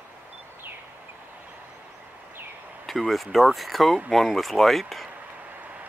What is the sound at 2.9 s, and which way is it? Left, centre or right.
Speech, centre.